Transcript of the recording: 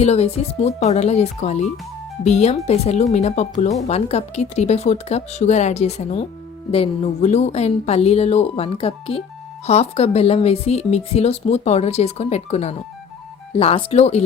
మిక్సీలో వేసి స్మూత్ పౌడర్లా చేసుకోవాలి. బియ్యం, పెసర్లు, మినపప్పులో 1 కప్కి 3/4 cup sugar add చేశాను. Then నువ్వులు అండ్ పల్లీలలో 1 కప్కి హాఫ్ కప్ బెల్లం వేసి మిక్సీలో స్మూత్ పౌడర్ చేసుకొని పెట్టుకున్నాను. లాస్ట్లో.